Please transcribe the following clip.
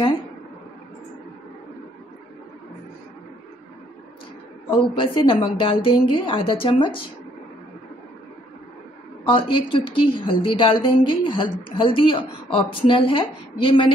और ऊपर से नमक डाल देंगे आधा चम्मच और एक चुटकी हल्दी डाल देंगे। हल्दी ऑप्शनल है, ये मैंने।